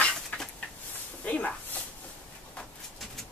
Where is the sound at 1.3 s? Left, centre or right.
Centre.